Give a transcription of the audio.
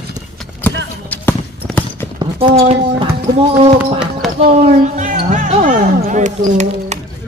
Ator, pass to Moo, pass to Ator. Ator for two.